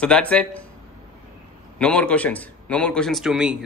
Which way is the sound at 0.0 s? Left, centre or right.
Centre.